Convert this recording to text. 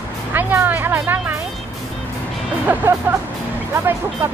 อร่อยอร่อยมากไหม เราไปถูกกับ